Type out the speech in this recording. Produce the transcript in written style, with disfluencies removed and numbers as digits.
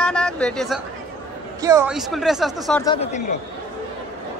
अचानक भेटेछ। के हो, स्कुल ड्रेस जस्तो सर्ट छ त तिम्रो?